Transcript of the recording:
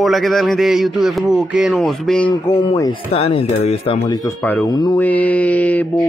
Hola, ¿qué tal, gente de YouTube, de Facebook que nos ven? ¿Cómo están? El día de hoy estamos listos para un nuevo